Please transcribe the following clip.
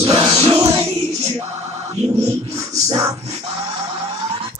Special agent, you ain't stop.